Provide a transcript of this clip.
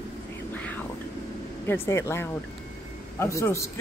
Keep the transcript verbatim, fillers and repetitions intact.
Say it loud. You gotta say it loud. I'm so scared.